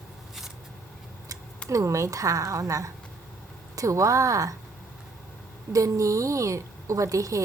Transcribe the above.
หนึ่งไม้เท้านะ ถือว่า เดือนนี้อุบัติเห